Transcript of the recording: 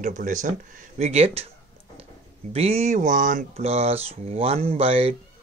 Interpolation, we get b1 plus 1 by